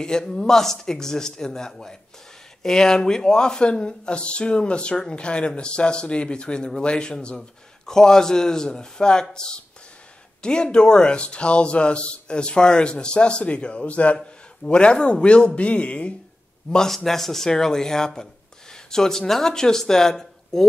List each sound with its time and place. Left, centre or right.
0.2 s a man's voice: centre
7.3 s a man's voice: centre; by 16.2 s left
16.7 s speech: centre